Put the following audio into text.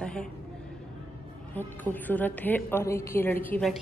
है, बहुत खूबसूरत है। और एक ये लड़की बैठी।